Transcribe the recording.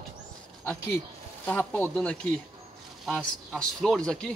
Aqui, tava podando aqui as flores aqui.